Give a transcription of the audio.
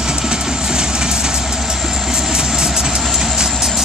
(no speech)